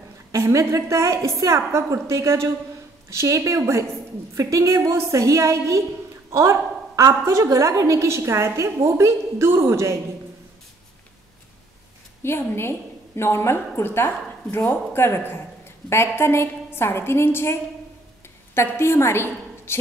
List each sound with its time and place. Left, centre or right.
0.3 s a woman's voice: right
12.2 s a woman's voice: left